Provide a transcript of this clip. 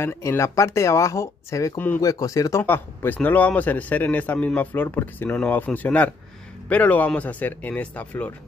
En la parte de abajo se ve como un hueco, ¿cierto? Abajo, pues no lo vamos a hacer en esta misma flor porque si no, no va a funcionar. Pero lo vamos a hacer en esta flor.